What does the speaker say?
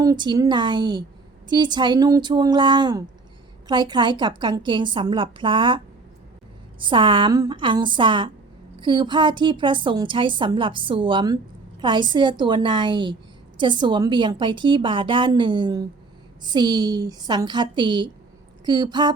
งชิ้นในที่ใช้นุ่งช่วงล่าง คล้ายๆกับกางเกงสำหรับพระ 3. อังสะ คือผ้าที่พระสงฆ์ใช้สำหรับสวม คล้ายเสื้อตัวใน จะสวมเบี่ยงไปที่บ่าด้านหนึ่ง 4. สังฆติ คือผ้า